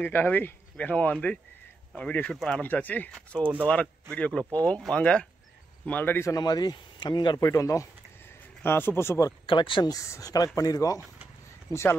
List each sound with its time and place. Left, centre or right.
0.0 s speech: left; by 2.6 s centre
2.6 s speech: left
6.3 s speech: left
7.4 s speech: left
8.6 s speech: left
9.5 s speech: left
9.8 s speech: left